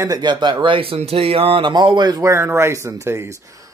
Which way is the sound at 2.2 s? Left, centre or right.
Right.